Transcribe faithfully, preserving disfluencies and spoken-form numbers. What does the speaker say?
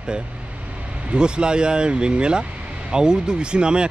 යුගොස්ලාවියාවෙන් වෙන් වෙලා අවුරුදු විසිනවයක්.